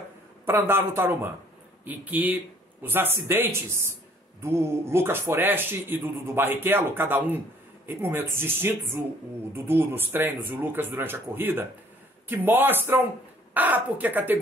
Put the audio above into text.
para andar no Tarumã. E que os acidentes do Lucas Foresti e do Dudu Barrichello, cada um em momentos distintos, o Dudu nos treinos e o Lucas durante a corrida, que mostram, porque a categoria